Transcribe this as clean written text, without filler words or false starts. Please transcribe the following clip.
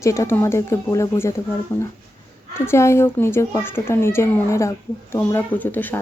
যেটা তোমাদেরকে বলে বোঝাতে পারবো না। তো যাই হোক, নিজের কষ্টটা নিজের মনে রাখবো। তোমরা পুজোতে।